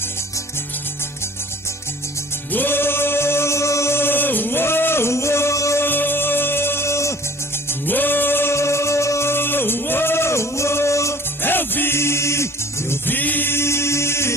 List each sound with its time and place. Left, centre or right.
2.5 s singing: left
5.8 s music: left
7.8 s music: left
9.3 s music: left
11.4 s music: left
12.9 s music: left